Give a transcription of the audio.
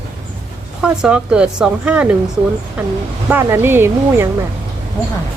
พ.ศ. เกิด 2510 อันบ้านอันนี้หมู่หยังแม่ หมู่ 5